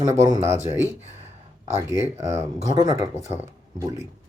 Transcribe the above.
বরং না যাই, আগে ঘটনাটার কথা বলি।